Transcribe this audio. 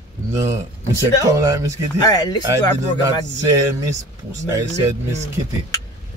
No, mi seh come like Miss Kitty. All right, listen to our program again. I did not say Miss Puss. I said Miss Kitty.